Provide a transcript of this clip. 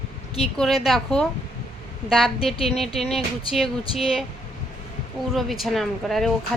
কি করে দেখো, দাঁত দিয়ে টেনে টেনে গুছিয়ে গুছিয়ে পুরো বিছানা এমন করে। আরে ও।